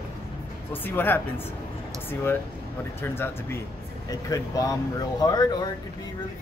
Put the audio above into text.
We'll see what happens. We'll see what it turns out to be. It could bomb real hard, or it could be really